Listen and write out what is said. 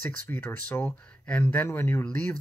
6 feet or so. And then when you leave